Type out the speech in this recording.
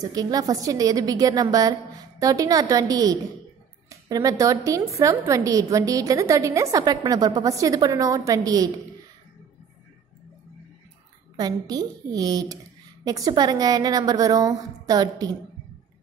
ஓகேங்களா? ஃபஸ்ட்டு இந்த எது bigger number, 13 or 28? நம்ம 13 ஃப்ரம் 28, 28லேருந்து 13 சப்ராக்ட் பண்ண போகிறோம். இப்போ ஃபஸ்ட்டு எது பண்ணணும்? 28. 28. நெக்ஸ்ட்டு பாருங்கள், என்ன நம்பர் வரும்? 13.